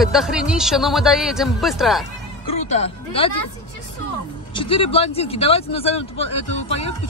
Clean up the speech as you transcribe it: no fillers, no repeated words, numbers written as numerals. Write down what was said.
До хренища, но мы доедем быстро. Круто. 12 часов. 4 блондинки. Давайте назовем эту поездку.